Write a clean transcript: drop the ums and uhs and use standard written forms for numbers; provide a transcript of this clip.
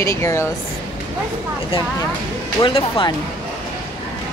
Pretty girls. They're here. World of Fun.